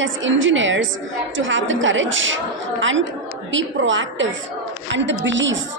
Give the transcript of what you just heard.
As engineers to have the courage and be proactive and the belief.